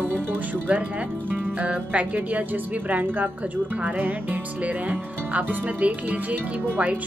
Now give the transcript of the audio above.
लोगों को शुगर है, पैकेट या जिस भी ब्रांड का आप खजूर खा रहे हैं, डेट्स ले रहे हैं, आप उसमें देख लीजिए कि वो वाइट।